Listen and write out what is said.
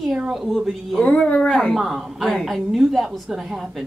Kiara would be her mom. I knew that was going to happen.